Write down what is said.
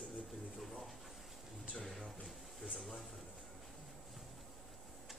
That live beneath a rock, and you turn it up and there's a life under there.